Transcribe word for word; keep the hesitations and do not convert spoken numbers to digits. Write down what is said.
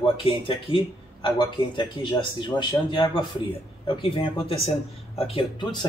Água quente aqui, água quente aqui já se desmanchando e água fria. É o que vem acontecendo aqui, ó, tudo isso.